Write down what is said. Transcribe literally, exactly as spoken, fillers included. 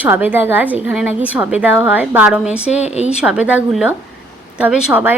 সবেদা গাছ, এখানে নাকি সবেদাও হয় বারো মাসে এই সবেদাগুলো। তবে সবাই।